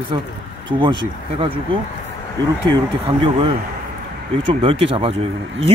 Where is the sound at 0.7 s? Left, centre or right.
Centre.